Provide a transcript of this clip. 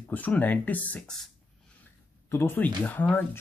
96। तो दोस्तों यहाँ।